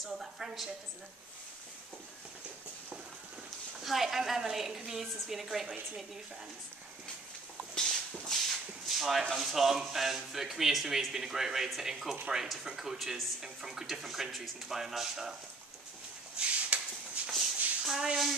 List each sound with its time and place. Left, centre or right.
0.0 s speech: centre
3.8 s speech: centre
8.3 s shuffle: centre
9.3 s speech: centre
16.3 s a sound: right
17.3 s shuffle: centre